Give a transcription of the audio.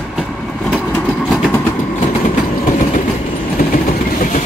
(no speech)